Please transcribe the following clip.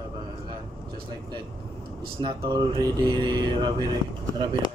Just like that. It's not already rubbery.